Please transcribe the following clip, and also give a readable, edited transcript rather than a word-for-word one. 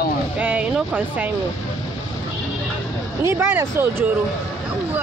Eh, you no concern me. Ni ba na so ojoro.